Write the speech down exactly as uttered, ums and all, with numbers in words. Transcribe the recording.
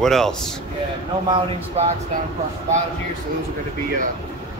What else? Yeah, no mounting spots down across the bottom here, so those are gonna be uh,